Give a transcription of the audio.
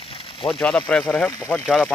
बहुत ज़्यादा प्रेशर है, बहुत ज़्यादा।